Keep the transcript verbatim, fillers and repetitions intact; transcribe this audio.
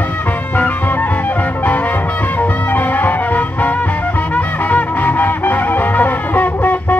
(no speech)